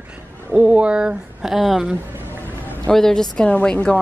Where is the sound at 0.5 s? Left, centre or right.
Centre.